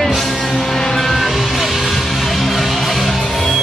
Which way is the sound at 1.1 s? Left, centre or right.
Centre.